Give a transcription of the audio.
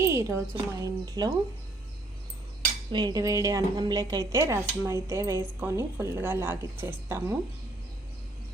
ఈరోజు మా ఇంట్లో వేడి వేడి అన్నంలోకైతే రసం అయితే వేసుకొని ఫుల్గా లాగిచ్చేస్తాము.